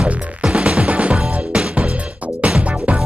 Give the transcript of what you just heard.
(no speech)